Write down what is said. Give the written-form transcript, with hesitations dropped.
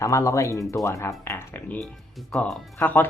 สามารถล็อกได้อีกหนึ่งตัวนะครับ แบบนี้ก็ค่าคอส